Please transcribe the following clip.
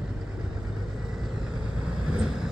(no speech)